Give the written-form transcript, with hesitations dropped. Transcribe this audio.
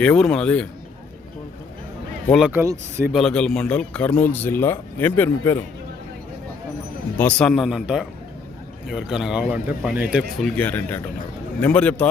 ఏ ఊరు మనది? పోలకల్, సి.బెళగల్ మండల్, కర్నూలు జిల్లా. ఏం పేరు మీ పేరు? బసన్నంట. ఎవరికైనా కావాలంటే పని అయితే ఫుల్ గ్యారెంటీ అంటున్నారు. నెంబర్ చెప్తా.